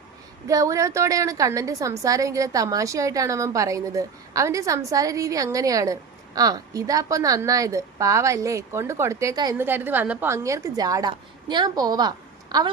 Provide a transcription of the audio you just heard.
ഗൗരവത്തോടെയാണ് കണ്ണന്റെ സംസാരമെങ്കിലും തമാശയായിട്ടാണ് അവൻ പറയുന്നത്. അവന്റെ സംസാര രീതി അങ്ങനെയാണ്. ആ, ഇതാപ്പോ നന്നായത്. പാവല്ലേ, കൊണ്ട് കൊടുത്തേക്കാ എന്ന് കരുതി വന്നപ്പോ അങ്ങേർക്ക് ജാടാ. ഞാൻ പോവാ. അവൾ.